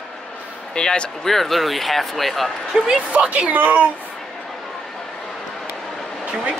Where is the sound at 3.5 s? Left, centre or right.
Right.